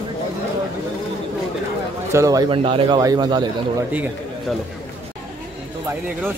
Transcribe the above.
चलो भाई भंडारे का भाई मज़ा लेते हैं थोड़ा, ठीक है। चलो तो भाई देख रहे हो।